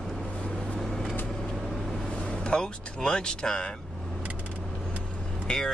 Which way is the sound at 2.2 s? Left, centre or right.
Left.